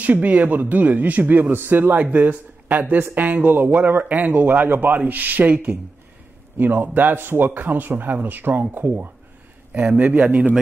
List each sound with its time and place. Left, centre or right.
0.0 s a man's voice: right
9.8 s speech: right